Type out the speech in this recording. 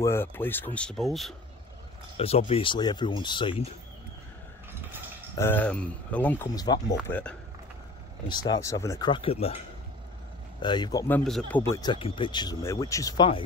Police constables, as obviously everyone's seen. Along comes that muppet and starts having a crack at me. You've got members of public taking pictures of me, which is fine.